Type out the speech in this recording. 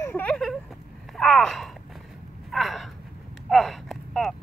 Ah! Ah! Ah! Ah!